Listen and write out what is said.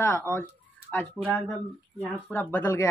और आज पूरा एकदम यहाँ पूरा बदल गया।